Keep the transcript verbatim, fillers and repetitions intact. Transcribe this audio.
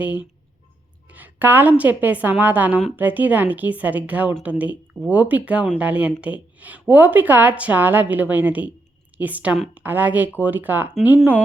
కాలం చెప్పే సమాధానం ప్రతిదానికి సరిగ్గా ఉంటుంది. ఓపికగా ఉండాలి అంతే. ఓపిక చాలా విలువైనది. ఇష్టం అలాగే కోరిక నిన్ను.